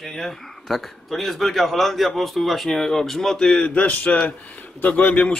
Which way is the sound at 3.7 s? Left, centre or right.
Left.